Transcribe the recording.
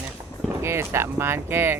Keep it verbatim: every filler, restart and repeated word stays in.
แค่สามพันแค่